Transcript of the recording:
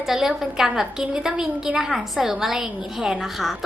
จะเลือกเป็นการแบบกินวิตามินกินอาหารเสริมอะไรอย่างนี้แทนนะคะ